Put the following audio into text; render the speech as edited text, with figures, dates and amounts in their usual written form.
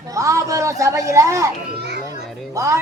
மாபெரும் சபையில.